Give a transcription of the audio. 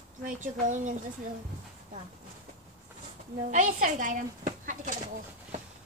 Right, you're going in this little bathroom. No. Oh yeah, sorry guys, I had to get the ball.